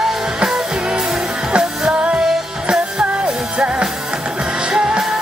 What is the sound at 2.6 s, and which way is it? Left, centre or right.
Music, right.